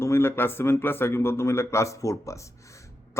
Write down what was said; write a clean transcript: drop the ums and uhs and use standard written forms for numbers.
ভদ্রমহিলা class 7 plus, একজন ভদ্রমহিলা ক্লাস 4 পাস।